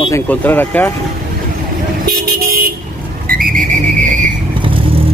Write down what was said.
Vamos a encontrar acá.